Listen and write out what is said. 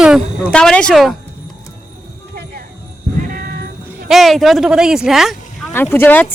তারপর এসো। এই তোরা দুটো কোথায় গেছিলি? হ্যাঁ, আমি খুঁজে বেড়াচ্ছি।